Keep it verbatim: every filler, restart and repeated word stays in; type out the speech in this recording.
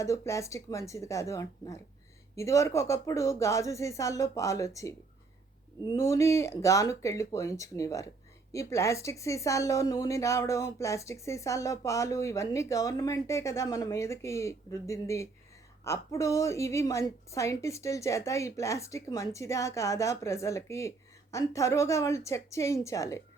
Plastic మంచిది కాదు అంటున్నారు. ఇదివరకు ఒకప్పుడు గాజు సీసాల్లో పాలు వచ్చేవి, నూనె గానుకెళ్ళి పోయించుకునేవారు. ఈ ప్లాస్టిక్ సీసాల్లో నూనె రావడం, ప్లాస్టిక్ సీసాల్లో పాలు, ఇవన్నీ గవర్నమెంటే కదా మన మీదకి రుద్దింది. అప్పుడు ఇవి మం సైంటిస్టుల చేత ఈ ప్లాస్టిక్ మంచిదా కాదా ప్రజలకి అని థరోగా వాళ్ళు చెక్ చేయించాలి.